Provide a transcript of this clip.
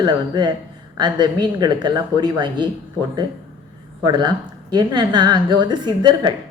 வந்து அந்த மீன்களுக்கெல்லாம் பொறி வாங்கி போடலாம். என்னென்னா அங்கே வந்து சித்தர்கள்.